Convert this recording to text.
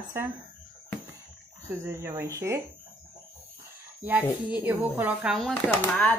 Massa. Vocês já vão encher. E aqui eu vou colocar uma camada.